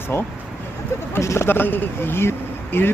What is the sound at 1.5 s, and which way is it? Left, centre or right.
Speech, left.